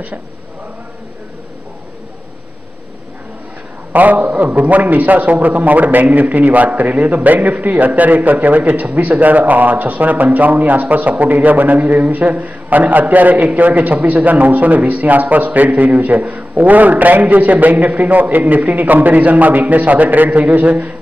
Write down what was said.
છે. Good morning Nisha. સૌપ્રથમ આપણે બેંક નિફ્ટીની વાત કરી લઈએ તો બેંક નિફ્ટી અત્યારે એક કહેવાય કે 26,695ની આસપાસ સપોર્ટ એરિયા બનાવી રહ્યું છે અને અત્યારે એક કહેવાય કે 26,920ની આસપાસ ટ્રેડ થઈ રહ્યું છે. ઓવરઓલ ટ્રેન્ડ જે છે બેંક નિફ્ટીનો, એક નિફ્ટીની કમ્પેરિઝનમાં વીકનેસ સાથે ટ્રેડ થઈ રહ્યો છે.